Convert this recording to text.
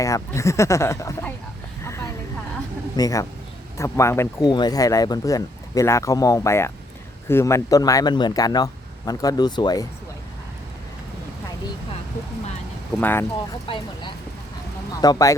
ครับ เอาไปเลยค่ะ นี่ครับ ถ้าวางเป็นคู่ไม่ใช่อะไรเพื่อนๆ เวลาเขามองไปอ่ะ คือมันต้นไม้มันเหมือนกันเนาะ มันก็ดูสวย สวยค่ะนี่ขายดีค่ะคุกกุมารเนี่ย กุมาร ทองก็ไปหมดแล้วนะคะมาเหมา ต่อไป